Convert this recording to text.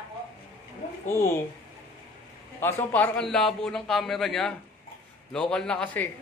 Oo. Kaso parang ang labo ng camera niya. Local na kasi.